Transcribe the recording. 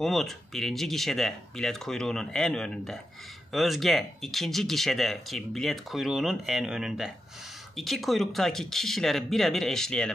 Umut birinci gişede bilet kuyruğunun en önünde. Özge ikinci gişedeki bilet kuyruğunun en önünde. İki kuyruktaki kişileri birebir eşleyelim.